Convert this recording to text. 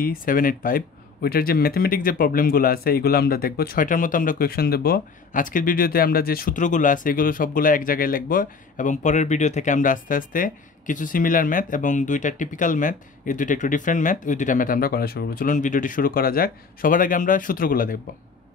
785, ওইটার যে ম্যাথমেটিক যে প্রবলেমগুলো আছে এগুলো আমরা দেখবো। 6টার মতো আমরা কোয়েকশন দেবো। আজকের ভিডিওতে আমরা যে সূত্রগুলো আছে এগুলো সবগুলো এক জায়গায় লিখবো এবং পরের ভিডিও থেকে আমরা আস্তে আস্তে কিছু সিমিলার ম্যাথ এবং দুইটা টিপিক্যাল ম্যাথ, এই দুইটা একটু ডিফারেন্ট ম্যাথ, ওই দুইটা ম্যাথ আমরা করা শুরু করবো। চলুন ভিডিওটি শুরু করা যাক। সবার আগে আমরা সূত্রগুলো দেখব।